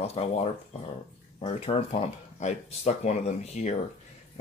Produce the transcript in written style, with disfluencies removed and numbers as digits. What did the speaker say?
Off my water, my return pump, I stuck one of them here.